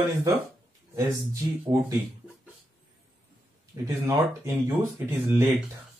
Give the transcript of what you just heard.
One is the SGOT. It is not in use, it is late.